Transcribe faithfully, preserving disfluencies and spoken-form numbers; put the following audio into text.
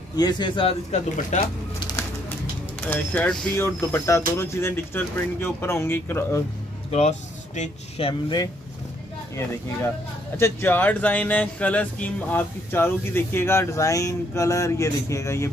ये इसके साथ इसका दुपट्टा, शर्ट भी और दुपट्टा दोनों चीज़ें डिजिटल प्रिंट के ऊपर होंगी, क्रॉस स्टिच शैमरे। ये देखिएगा। अच्छा, चार डिज़ाइन है, कलर स्कीम आपकी चारों की देखिएगा, डिज़ाइन कलर ये देखिएगा, ये।